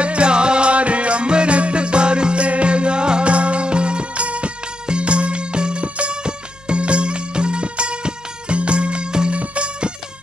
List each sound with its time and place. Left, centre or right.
0.0 s music: right